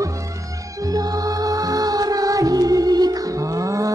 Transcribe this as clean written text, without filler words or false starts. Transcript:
나란히.